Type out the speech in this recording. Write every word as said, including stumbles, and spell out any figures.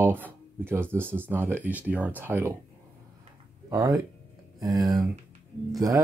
Off because this is not an H D R title. All right, and that.